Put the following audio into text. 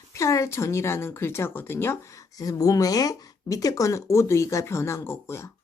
펼전이라는 글자거든요. 그래서 몸에 밑에 거는 옷의가 변한 거고요.